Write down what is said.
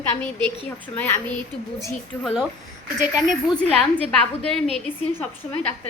আমি দেখি সবসময়, আমি একটু বুঝি একটু হলো। তো যেটা আমি বুঝলাম যে বাবুদের মেডিসিন সবসময় ডাক্তার।